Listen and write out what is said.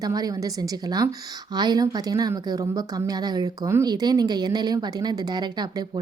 இந்த மாதிரி வந்து செஞ்சுக்கலாம். ஆயிலும் பார்த்திங்கன்னா நமக்கு ரொம்ப கம்மியாக தான் இழுக்கும். இதே நீங்கள் எண்ணெயிலையும் பார்த்திங்கன்னா இது டைரெக்டாக அப்படியே.